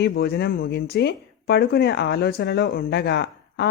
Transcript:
భోజనం ముగించి పడుకునే ఆలోచనలో ఉండగా.